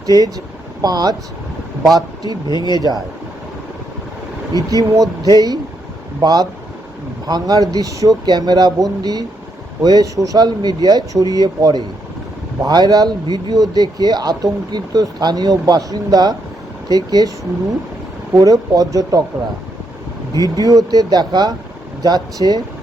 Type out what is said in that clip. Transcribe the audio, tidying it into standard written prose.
Stage 5 বাঁধটি ভেঙে যায়। ইতিমধ্যেই বাঁধ ভাঙার দৃশ্য ক্যামেরাবন্দি হয়ে সোশ্যাল মিডিয়ায় ছড়িয়ে পড়ে। ভাইরাল ভিডিও দেখে আতঙ্কিত স্থানীয় বাসিন্দা থেকে শুরু করে পর্যটকরা। ভিডিওতে দেখা যাচ্ছে।